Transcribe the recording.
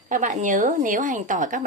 Các bạn nhớ nếu hành tỏi các